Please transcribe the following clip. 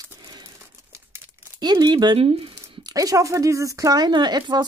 Ihr Lieben, ich hoffe, dieses kleine, etwas